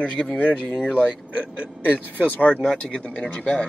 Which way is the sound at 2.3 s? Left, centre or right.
Left.